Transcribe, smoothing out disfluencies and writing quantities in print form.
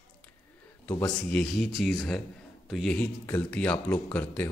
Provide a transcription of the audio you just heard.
तो बस यही चीज़ है। तो यही गलती आप लोग करते हो।